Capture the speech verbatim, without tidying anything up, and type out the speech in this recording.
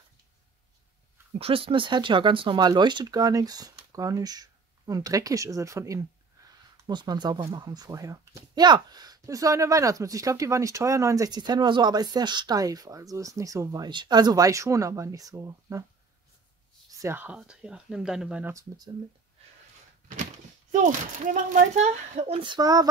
Ein Christmas Hat, ja, ganz normal, leuchtet gar nichts. Gar nicht. Und dreckig ist es von innen. Muss man sauber machen vorher. Ja, ist so eine Weihnachtsmütze. Ich glaube, die war nicht teuer, neunundsechzig Cent oder so, aber ist sehr steif. Also ist nicht so weich. Also weich schon, aber nicht so, ne? Sehr hart. Ja, nimm deine Weihnachtsmütze mit. So, wir machen weiter. Und zwar